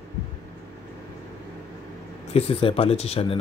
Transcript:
This is a politician.